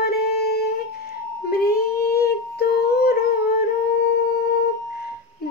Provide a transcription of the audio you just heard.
মৃত্যুর রূপ।